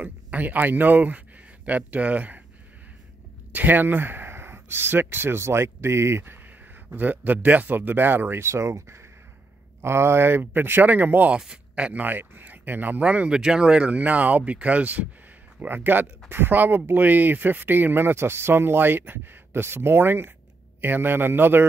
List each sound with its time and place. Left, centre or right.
0.0 s speech: right
3.5 s speech: right
6.9 s speech: right
11.3 s speech: centre; by 21.6 s right